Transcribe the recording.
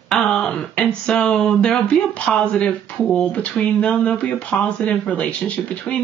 And so there'll be a positive pull between them. There'll be a positive relationship between